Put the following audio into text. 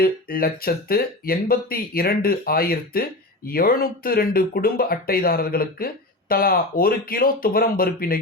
1,82,702 குடும்ப அட்டைதாரர்களுக்கு தலா 1 கிலோ துவரம் பருப்பினை.